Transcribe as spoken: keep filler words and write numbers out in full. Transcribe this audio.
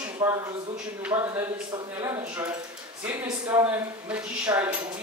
Uwagę, że zwrócił mi uwagę na jeden istotny element, że z jednej strony my dzisiaj mówimy,